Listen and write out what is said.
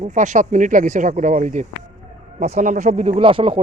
5-7 minute লাগিছে sakura পার হইতে। মাঝখানে আমরা সব ভিডিওগুলো আসলে।